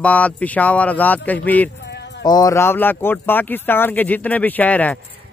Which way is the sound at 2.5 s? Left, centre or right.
Left.